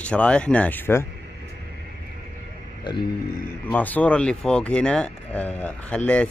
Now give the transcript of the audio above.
الشرايح ناشفة. الماسورة اللي فوق هنا خليت.